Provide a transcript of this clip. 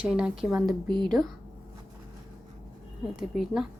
Chain ಹಾಕಿ ಒಂದು ಬೀಡು ಮತ್ತು ಬೀಡನ್ನ.